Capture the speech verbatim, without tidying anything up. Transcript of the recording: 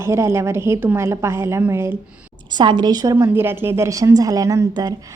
बाहेर आल्यावर हे तुम्हाला पाहायला मिळेल. सागरेश्वर मंदिरातले दर्शन झाल्यानंतर.